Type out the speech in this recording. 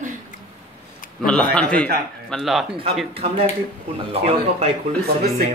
มันร้อนพี่มันร้อน คำแรกที่คุณเคี้ยวเข้าไปคุณรู้สึกยังไง